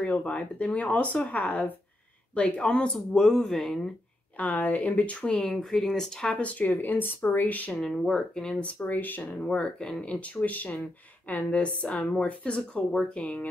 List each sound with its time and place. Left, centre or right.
0.0 s speech: left; by 3.9 s centre
4.4 s speech: left
5.3 s speech: centre
6.3 s speech: left
7.8 s speech: centre
8.5 s speech: left
8.9 s speech: left
9.4 s speech: left